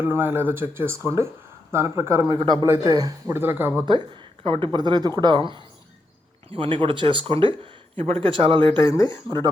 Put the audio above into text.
ఉన్నాయో లేదో చెక్ చేసుకోండి. దాని ప్రకారం మీకు డబ్బులు అయితే విడుదల కాబోతాయి. కాబట్టి ప్రతి రైతు కూడా ఇవన్నీ కూడా చేసుకోండి. ఇప్పటికే చాలా లేట్ అయింది. మరి.